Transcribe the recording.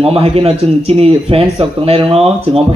Omo hai kheno chwng chini friends rok tongnai rokno chwng omo.